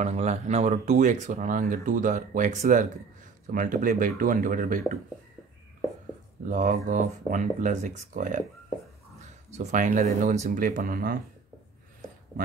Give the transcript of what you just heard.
பண்ணுங்களேன், என்ன வரும்? 2x வரும். ஆனால் இங்கே 2 தான், எக்ஸ் தான் இருக்குது. So multiply by 2 and divided by 2, log of 1 plus x square. So ஃபைனலாக அது என்ன கொஞ்சம் சிம்ப்ளை பண்ணோன்னா.